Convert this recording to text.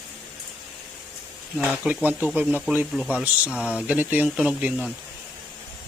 Na Click 125 na kulay blue, halos ganito yung tunog din nun.